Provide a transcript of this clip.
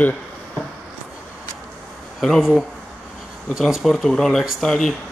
Rowu do transportu rolek stali.